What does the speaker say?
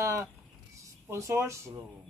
Sponsors.